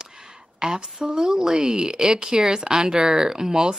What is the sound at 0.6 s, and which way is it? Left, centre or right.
Speech, right.